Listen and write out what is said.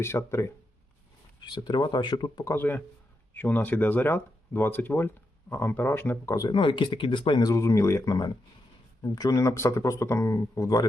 63. 63 Вт. А що тут показує? Що у нас іде заряд 20 вольт, а ампераж не показує. Ну, якийсь такий дисплей незрозумілий, як на мене. Чого не написати просто там в два.